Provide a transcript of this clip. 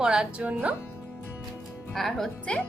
করার জন্য। আর হচ্ছে।